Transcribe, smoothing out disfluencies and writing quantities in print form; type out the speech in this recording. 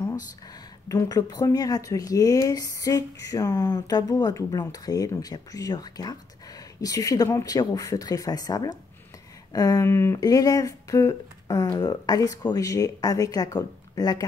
Donc le premier atelier, c'est un tableau à double entrée, donc il y a plusieurs cartes. Il suffit de remplir au feutre effaçable. L'élève peut aller se corriger avec la carte.